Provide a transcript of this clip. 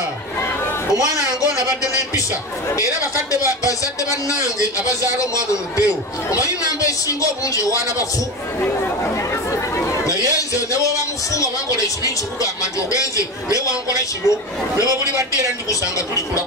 Omwana wange ono abadde n'empisa, era bakadde bazadde bannange abazaala omwana ono ddeewo, omanyi namba esinga obungi ewaana bafu, naye nze ne bwoba mufu nga wankola ekibi nkikugamba nti ogenze, naye wankola kino, ne bwe buli badde era ndikusanga tuli.